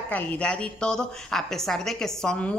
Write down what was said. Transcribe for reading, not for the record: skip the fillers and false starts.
Calidad y todo, a pesar de que son muy